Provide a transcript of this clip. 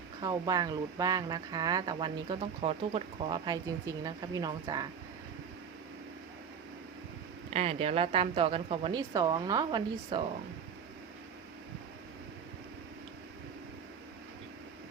เข้าบ้างหลุดบ้างนะคะ แต่วันนี้ก็ต้องขอโทษขออภัยจริง ๆ นะคะ พี่น้องจ๋า เดี๋ยวเราตามต่อกันของวันที่2เนาะวันที่2